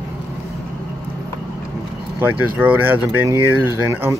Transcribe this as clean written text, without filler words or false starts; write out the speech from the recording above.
It's like this road hasn't been used in